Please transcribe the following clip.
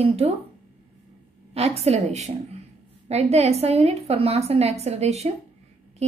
Into acceleration. Write the SI unit for mass and acceleration.